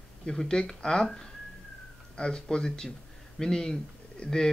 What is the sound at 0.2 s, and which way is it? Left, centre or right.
Speech, centre.